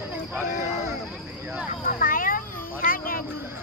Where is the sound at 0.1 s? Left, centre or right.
Right.